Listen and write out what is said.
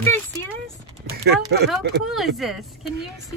You guys see this? How cool is this? Can you see?